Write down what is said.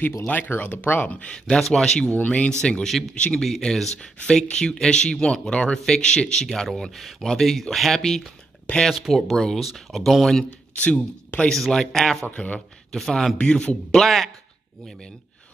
People like her are the problem. That's why she will remain single. She can be as fake cute as she want with all her fake shit she got on. While they happy passport bros are going to places like Africa to find beautiful black women.